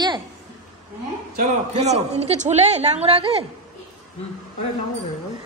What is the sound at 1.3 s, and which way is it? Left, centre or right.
A woman's voice, right.